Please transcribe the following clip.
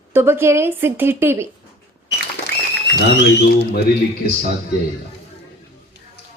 Tubagere, Siddi TV. ನಾನು ಇದು ಮರಿಲಿಕ್ಕೆ ಸಾಧ್ಯ ಇಲ್ಲ.